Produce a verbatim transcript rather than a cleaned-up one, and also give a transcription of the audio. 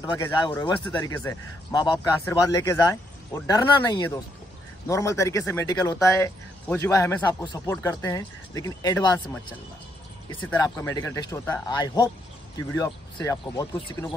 के जाए और व्यवस्थित तरीके से माँ बाप का आशीर्वाद लेके जाए और डरना नहीं है दोस्तों। नॉर्मल तरीके से मेडिकल होता है, फौजी भाई हमेशा आपको सपोर्ट करते हैं, लेकिन एडवांस मत चलना। इसी तरह आपका मेडिकल टेस्ट होता है। I hope कि वीडियो से आपको बहुत कुछ सीखने को।